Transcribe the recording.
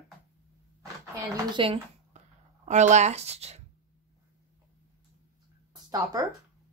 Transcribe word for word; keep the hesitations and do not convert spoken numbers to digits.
And using our last stopper.